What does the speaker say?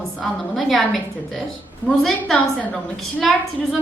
Anlamına gelmektedir. Mozaik Down sendromlu kişiler trizomi